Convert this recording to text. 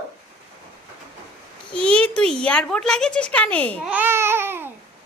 কি তুই ইয়ারবাড লাগিয়েছিস কানে? হ্যাঁ।